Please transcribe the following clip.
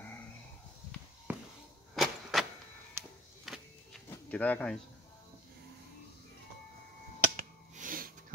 给大家看一下。